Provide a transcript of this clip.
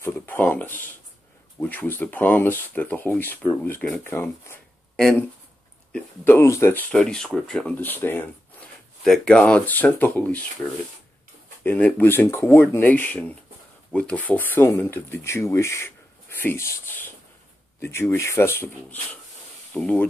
For the promise, which was the promise that the Holy Spirit was going to come. And those that study Scripture understand that God sent the Holy Spirit, and it was in coordination with the fulfillment of the Jewish feasts, the Jewish festivals. The Lord